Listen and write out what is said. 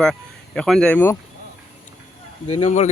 এখন যাইমু 2 নম্বর।